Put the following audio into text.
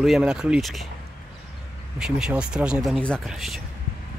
Polujemy na króliczki. Musimy się ostrożnie do nich zakraść.